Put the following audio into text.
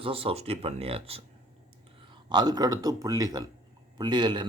Substitute பண்ணியாச்சு. அதுக்கடுத்து புள்ளிகள். புள்ளிகள்.